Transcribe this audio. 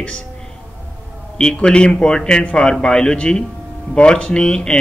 Equally important for biology, botany.